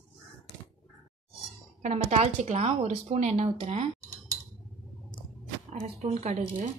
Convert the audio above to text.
இப்போ நம்ம தாளிச்சிக்கலாம். ஒரு ஸ்பூன் எண்ணெய் ஊற்றுறேன், அரை ஸ்பூன் கடுகு.